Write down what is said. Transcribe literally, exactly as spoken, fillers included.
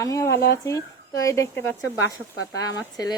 আমিও ভালো আছি। তো এই দেখতে পাচ্ছ বাসক পাতা, আমার ছেলে।